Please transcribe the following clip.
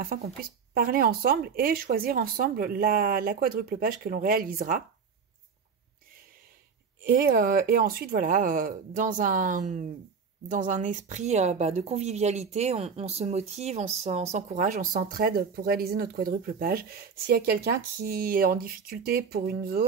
Afin qu'on puisse parler ensemble et choisir ensemble la quadruple page que l'on réalisera. Et ensuite, voilà, dans un esprit de convivialité, on se motive, on s'encourage, on s'entraide pour réaliser notre quadruple page. S'il y a quelqu'un qui est en difficulté pour une zone,